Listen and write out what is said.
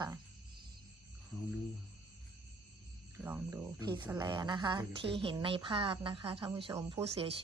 ลองดู ลองดูพี่สแลนะคะ ที่เห็นในภาพนะคะท่านผู้ชมผู้เสียชี